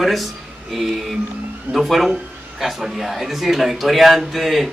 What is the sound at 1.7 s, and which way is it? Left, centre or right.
A man's voice, centre.